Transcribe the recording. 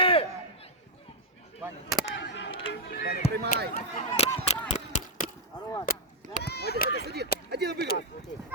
Ваня, Ваня, приймай. Хорош. Молодец, это один. Один обыгрывай.